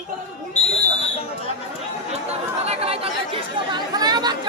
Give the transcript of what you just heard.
Krishna.